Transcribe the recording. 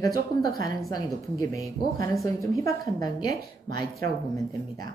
그러니까 조금 더 가능성이 높은 게 may고 가능성이 좀 희박한 단계 might라고 보면 됩니다.